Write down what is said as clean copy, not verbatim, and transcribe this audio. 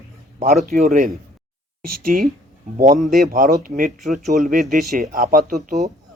ভারতীয় rail. 19টি Vande Bharat metro চলবে দেশে। আপাতত।